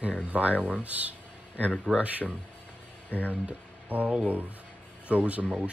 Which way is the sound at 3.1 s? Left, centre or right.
Left.